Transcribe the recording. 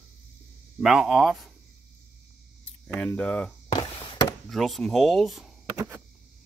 Mount off and drill some holes.